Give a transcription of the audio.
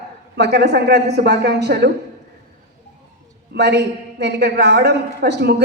మకర సంక్రాంతి శుభాకాంక్షలు. మరి నేను ఇక్కడికి రావడం ఫస్ట్ ముగ్గు.